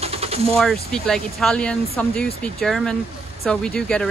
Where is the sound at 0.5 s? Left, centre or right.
Centre.